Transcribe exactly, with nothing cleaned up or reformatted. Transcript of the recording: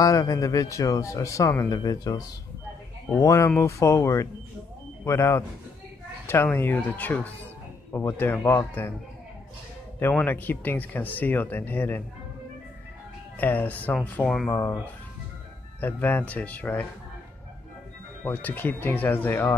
Lot of individuals, or some individuals, want to move forward without telling you the truth of what they're involved in. They want to keep things concealed and hidden as some form of advantage, right? Or to keep things as they are.